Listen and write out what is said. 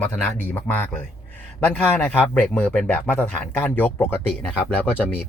มรรถนะดีมากๆเลย ด้านข้างนะครับเบรกมือเป็นแบบมาตรฐานก้านยกปกตินะครับแล้วก็จะมี